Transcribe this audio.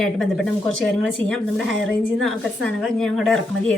ആയിട്ട് ബന്ധപ്പെട്ട് നമുക്ക് കുറച്ച് കാര്യങ്ങൾ ചെയ്യാം. നമ്മുടെ ഹൈ റേഞ്ചിൽ നിന്ന് കുറച്ച് സാധനങ്ങൾ ഞങ്ങളുടെ ഇറക്കുമതി.